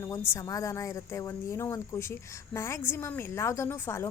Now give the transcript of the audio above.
ನನಗೊಂದು ಸಮಾಧಾನ ಇರುತ್ತೆ, ಒಂದು ಏನೋ ಒಂದು ಖುಷಿ. ಮ್ಯಾಕ್ಸಿಮಮ್ ಎಲ್ಲದನ್ನು ಫಾಲೋ.